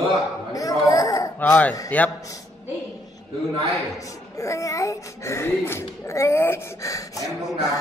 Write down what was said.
Rồi, tiếp. Từ nay trở đi em không nạp.